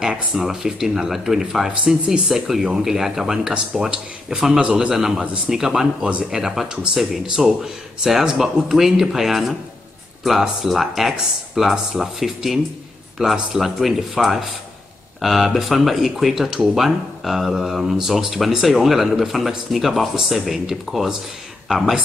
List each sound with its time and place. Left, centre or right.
0.0 s speech: centre